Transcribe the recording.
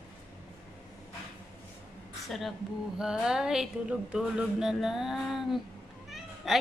Sarap buhay. Tulog-tulog na lang.